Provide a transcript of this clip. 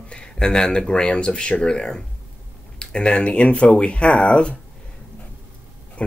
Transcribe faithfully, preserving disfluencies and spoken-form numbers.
And then the grams of sugar there. And then the info we have,